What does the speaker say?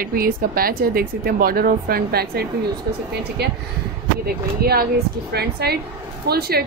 पे ये इसका पैच है, देख सकते हैं, बॉर्डर और front back side पे यूज़ कर सकते हैं, ठीक है। ये देखो, ये आ गई इसकी front side, full shirt.